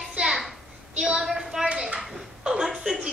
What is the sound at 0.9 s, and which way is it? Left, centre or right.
Speech, right.